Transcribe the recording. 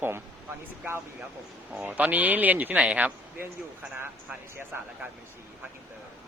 ผม ตอนนี้ 19 ปีครับผม อ๋อตอนนี้เรียนอยู่ที่ไหนครับ เรียนอยู่คณะพาณิชยศาสตร์และการบัญชีภาคอินเตอร์